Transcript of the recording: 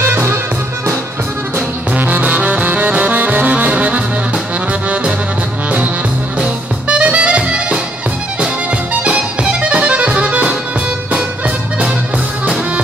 (no speech)